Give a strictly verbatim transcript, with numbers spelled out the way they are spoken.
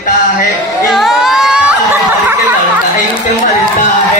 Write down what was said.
है, इनको लगता है हर एक लड़का इन पे मरता है।